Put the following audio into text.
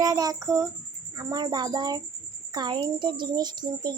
দেখো, আমার বাবার কারেন্টের জিনিস কিনতে।